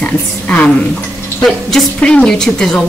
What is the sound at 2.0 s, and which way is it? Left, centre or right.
Speech, centre.